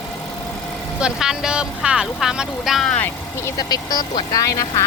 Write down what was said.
ส่วนคันเดิมค่ะ ลูกค้ามาดูได้ มี inspector ตรวจได้นะคะ